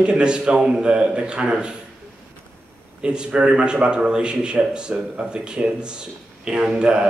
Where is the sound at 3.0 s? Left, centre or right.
Centre.